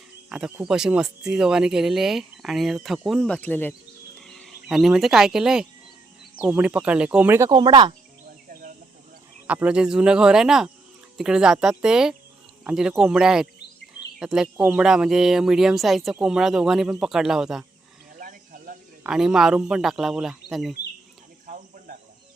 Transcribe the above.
आता खूप अशी मस्ती दोघांनी केलेली आहे आणि आता थकून बसलेले आहेत. ह्यांनी म्हणजे काय केलं आहे, कोंबडी पकडले. कोंबडी का कोंबडा? आपलं जे जुनं घर आहे ना, तिकडे जातात ते आणि तिकडे कोंबड्या आहेत. त्यातला एक कोंबडा, म्हणजे मीडियम साईजचा कोंबडा दोघांनी पण पकडला होता आणि मारून पण टाकला बोला त्यांनी.